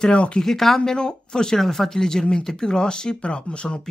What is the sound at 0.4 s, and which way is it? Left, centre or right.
Speech, centre.